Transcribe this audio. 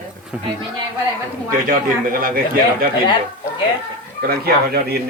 ไก่ไม่ใหญ่ว่าอะไรมันหัว เจอเจ้าถิ่นกำลังเคลียร์กับเจ้าถิ่นอยู่ โอเค กำลังเคลียร์กับเจ้าถิ่น